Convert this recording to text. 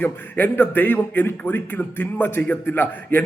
എന്റെ ദൈവം എനിക്ക് ഒരിക്കലും തിന്മ ചെയ്യത്തില്ല.